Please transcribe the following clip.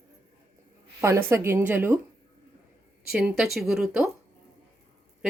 పనస గింజలు, చింత చిగురుతో.